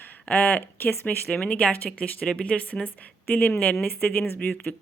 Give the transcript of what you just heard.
Kesme işlemini gerçekleştirebilirsiniz. Dilimlerini istediğiniz büyüklükte.